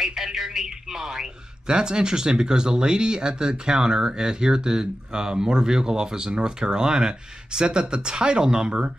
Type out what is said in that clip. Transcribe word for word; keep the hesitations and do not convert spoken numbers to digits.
Right underneath mine. That's interesting because the lady at the counter at here at the uh, motor vehicle office in North Carolina said that the title number